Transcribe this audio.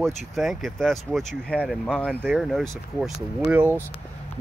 What you think, if that's what you had in mind there. Notice, of course, the wheels.